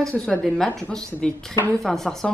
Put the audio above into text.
Que ce soit des mats, je pense que c'est des crémeux, enfin ça ressemble.